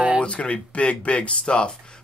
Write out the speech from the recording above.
It's going to be big, big stuff.